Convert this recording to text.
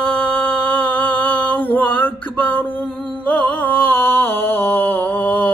أكبر.